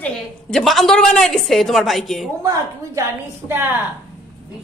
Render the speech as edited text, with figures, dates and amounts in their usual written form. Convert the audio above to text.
যে বান্দর বানায় দিছে তোমার ভাইকে। ওমা, তুই জানিস না।